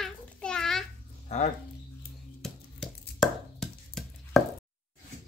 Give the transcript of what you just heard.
Hả?